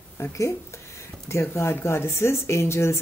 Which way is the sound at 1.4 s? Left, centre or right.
Left.